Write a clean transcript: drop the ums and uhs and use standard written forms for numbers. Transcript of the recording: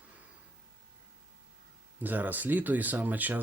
Зараз літо і саме час.